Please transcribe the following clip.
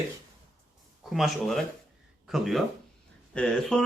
Kumaş olarak kalıyor. Sonra